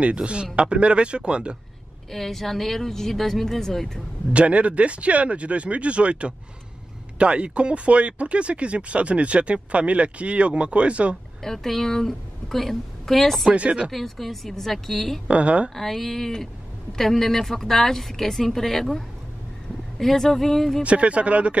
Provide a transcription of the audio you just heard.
Unidos. Sim. A primeira vez foi quando? É janeiro de 2018. Janeiro deste ano, de 2018. Tá, e como foi? Por que você quis vir para os Estados Unidos? Já tem família aqui, alguma coisa? Eu tenho conhecidos, Conhecida? Eu tenho os conhecidos aqui. Aí terminei minha faculdade, fiquei sem emprego. Resolvi vir pra Você fez cá. faculdade do quê?